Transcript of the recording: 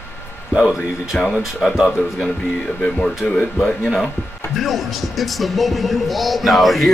That was an easy challenge. I thought there was going to be a bit more to it, but you know. Viewers, it's the moment you've all been Now here.